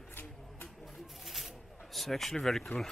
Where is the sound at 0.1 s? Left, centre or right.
Left.